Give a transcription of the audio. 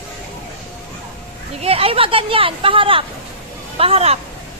Sige, ay wag ganyan. Paharap. Paharap.